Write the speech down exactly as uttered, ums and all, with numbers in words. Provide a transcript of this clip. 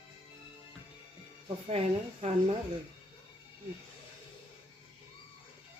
กาแฟนะทานมากเลย